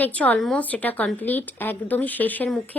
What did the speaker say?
দেখছো অলমোস্ট এটা কমপ্লিট, একদমই শেষের মুখে।